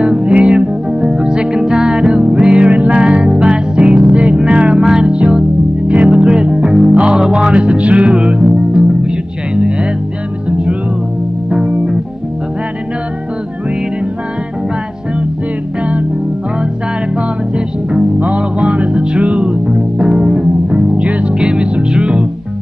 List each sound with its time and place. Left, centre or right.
0.0 s music: centre
11.5 s music: centre
17.6 s music: right
21.0 s music: right